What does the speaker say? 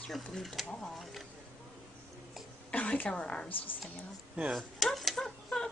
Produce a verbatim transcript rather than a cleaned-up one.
Your blue dog. I like how her arm's just hanging out. Yeah.